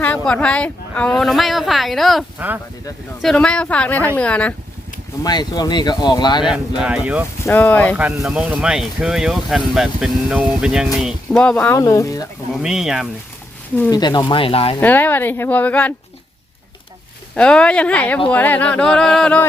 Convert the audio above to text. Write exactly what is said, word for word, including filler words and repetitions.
ทางปลอดภัย เอาหน่อไม้มาฝากอีกเด้อ ฮะ ซื้อหน่อไม้มาฝากในทางเหนือนะ หน่อไม้ช่วงนี้ก็ออกหลายแล้ว แม่นหลายอยู่ โดย คันน้ำมงน้ำไม้คืออยู่คันแบบเป็นนูเป็นอย่างนี้ บ่บ่เอาหนู บ่มียามนี่ มีแต่หน่อไม้หลายนะ ได้วะนี่ให้ผัวไปก่อน เออยังให้ให้ผัวได้เนาะโดยโดยโดยโดย